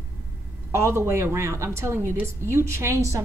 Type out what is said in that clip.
All the way around. I'm telling you this, you change something.